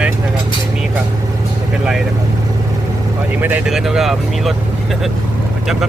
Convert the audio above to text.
นะครับไม่มีครับไม่เป็นไรนะครับ เพราะเองไม่ได้เดินแล้วก็มันมีรถ ประจำตำ